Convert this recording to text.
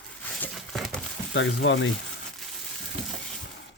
Так званий.